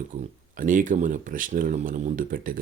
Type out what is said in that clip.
అనేకమైన ప్రశ్నలను మన ముందు పెట్టగ.